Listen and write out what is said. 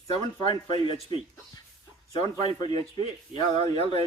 7.5 HP, 7.5 HP, அதாவது 7.5.